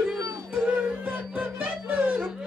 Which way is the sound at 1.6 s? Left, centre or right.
Right.